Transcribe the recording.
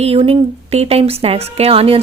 Evening tea time ಸ್ನ್ಯಾಕ್ಸ್ಗೆ onion.